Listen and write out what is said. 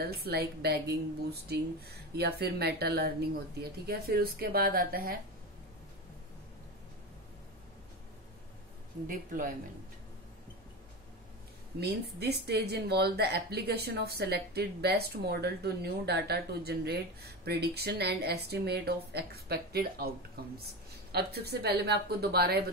Like bagging, boosting या फिर Meta learning होती है, ठीक है। फिर उसके बाद आता है deployment. Means this stage involves the application of selected best model to new data to generate prediction and estimate of expected outcomes. अब सबसे पहले मैं आपको दोबारा।